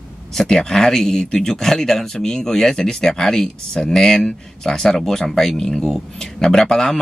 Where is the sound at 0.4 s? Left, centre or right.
Centre.